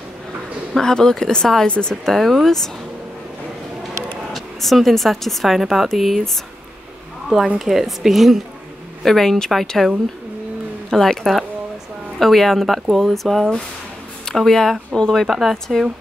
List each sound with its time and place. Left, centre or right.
0.7 s speech: centre
2.0 s speech: centre
4.3 s speech: centre
7.5 s speech: centre
9.0 s speech: centre